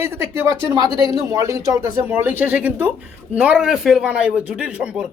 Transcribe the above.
এই যে দেখতে পাচ্ছেন মাদিটা কিন্তু মল্ডিং চলতেছে, মল্ডিং শেষে কিন্তু নরের ফেল বানাইব জুটির সম্পর্ক।